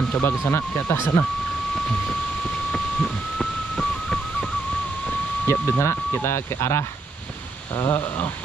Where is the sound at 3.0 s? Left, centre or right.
Centre.